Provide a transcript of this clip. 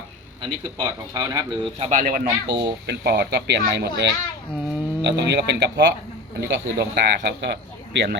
อันนี้คือปอดของเขานะครับ หรือชาวบ้านเรียกว่านมปู เป็นปอดก็เปลี่ยนใหม่หมดเลย แล้วตรงนี้ก็เป็นกระเพาะ อันนี้ก็คือดวงตาเขาก็เปลี่ยนใหม่